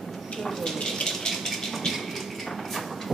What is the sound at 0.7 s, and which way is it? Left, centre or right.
Water tap, centre.